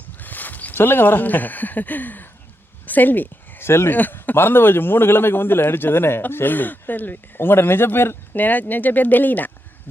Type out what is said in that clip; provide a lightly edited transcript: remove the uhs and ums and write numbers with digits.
சொல்லுங்க வர. செல்வி. செல்வி மறந்து போச்சு, 3 கிழமைக்கு முந்தில அடிச்சதுன்னு. செல்வி. செல்வி. உங்களோட நிஜ பேர்? நிஜ பேர் டெலீனா.